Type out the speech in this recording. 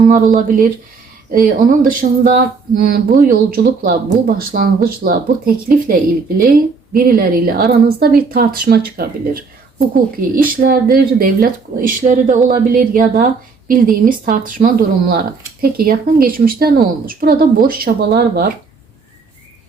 Olabilir. Onun dışında bu yolculukla, bu başlangıçla, bu teklifle ilgili birileriyle aranızda bir tartışma çıkabilir. Hukuki işlerdir, devlet işleri de olabilir ya da bildiğimiz tartışma durumları. Peki yakın geçmişte ne olmuş? Burada boş çabalar var.